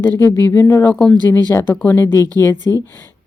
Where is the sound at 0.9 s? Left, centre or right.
Centre.